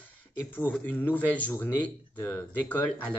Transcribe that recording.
Et pour une nouvelle journée d'école à la